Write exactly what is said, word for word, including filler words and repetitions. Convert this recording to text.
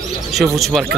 شوفوا تبارك.